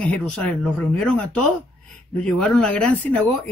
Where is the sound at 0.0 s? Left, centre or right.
Centre.